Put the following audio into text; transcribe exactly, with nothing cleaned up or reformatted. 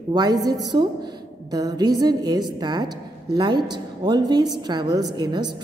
Why is it so? The reason is that light always travels in a